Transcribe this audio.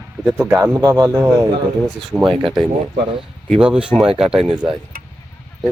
এটা তো গান বা ভালো হয়, ঘটনা হচ্ছে সময় কাটাই নিয়ে, কিভাবে সময় কাটাই নিয়ে যায়।